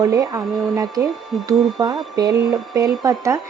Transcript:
বলে আমি ওনাকে দূর্বা বেলপাতা।